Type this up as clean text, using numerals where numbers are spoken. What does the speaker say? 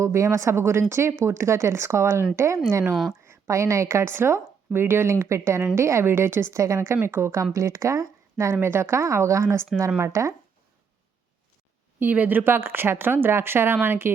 భీమసభ గురించి పూర్తిగా తెలుసుకోవాలంటే నేను పైన ఐకార్డ్స్లో వీడియో లింక్ పెట్టానండి. ఆ వీడియో చూస్తే కనుక మీకు కంప్లీట్గా దాని మీద ఒక అవగాహన వస్తుందన్నమాట. ఈ వెదురుపాక క్షేత్రం ద్రాక్షారామానికి